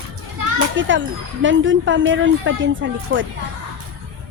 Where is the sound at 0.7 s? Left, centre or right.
Right.